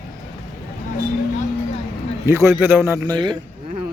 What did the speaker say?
నీకు కొద్ది పెద్ద ఉన్నట్టున్నాయి.